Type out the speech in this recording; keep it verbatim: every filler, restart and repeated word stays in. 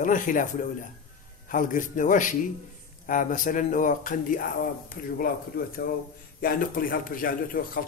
دەڵێن خلاف الأولى. هەڵگرتنەوەشی مثلا ئەوە قەندی ئاوا پرژ بڵاو کردووەتەوە یا نقڵی هەڵپرژاندوێتەوە خەڵک.